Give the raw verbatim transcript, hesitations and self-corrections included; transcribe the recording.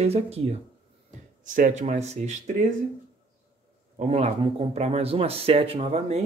Aqui, ó. sete mais seis, treze. Vamos lá, vamos comprar mais uma, sete novamente.